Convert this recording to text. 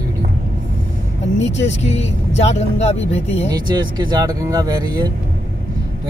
नीचे इसकी जाट गंगा भी बहती है। नीचे इसके जाट गंगा बह रही है।